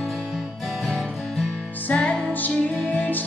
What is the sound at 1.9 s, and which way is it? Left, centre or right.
Music, left.